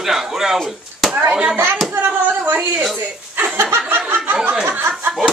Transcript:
Down, go down with it. All right, now Daddy's gonna hold it while he hits it. Both hands. Both.